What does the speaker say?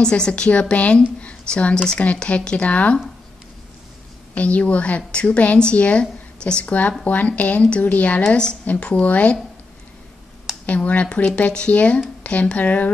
It's a secure band, so I'm just going to take it out, and you will have two bands here. Just grab one end through the others and pull it, and we're going to put it back here temporarily.